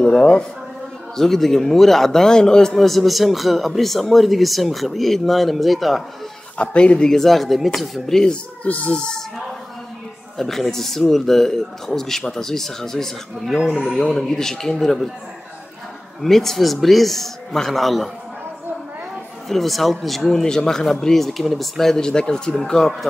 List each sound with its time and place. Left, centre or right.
0.0 s speech: centre
1.1 s a man's voice: centre
6.6 s speech: left
7.1 s a man's voice: centre
8.6 s speech: left
10.3 s speech: centre
16.2 s a man's voice: centre
19.5 s a man's voice: centre